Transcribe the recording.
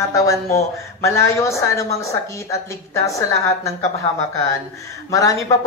Katawan mo, malayo sa anumang sakit at ligtas sa lahat ng kapahamakan. Marami pa po.